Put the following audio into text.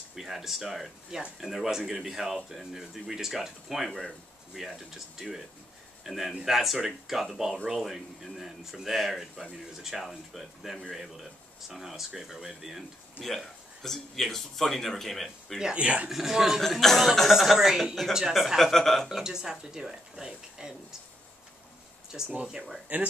We had to start. Yeah. And there wasn't going to be help, and we just got to the point where we had to just do it. And then that sort of got the ball rolling, and then from there, it was a challenge, but then we were able to somehow scrape our way to the end. Yeah, because funding never came in. Yeah. Moral of the story, you just have to do it, like, and just make it work. And it's